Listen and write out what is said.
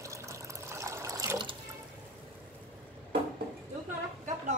Nước nó gấp đôi.